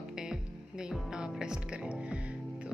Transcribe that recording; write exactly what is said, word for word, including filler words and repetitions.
आपने नहीं उठना, आप रेस्ट करें। तो।